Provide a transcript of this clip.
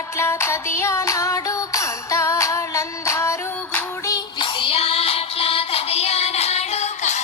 అట్లా తదియా నాడు కాంతాళందారు గూడి. విధియాట్ల తదియా నాడు.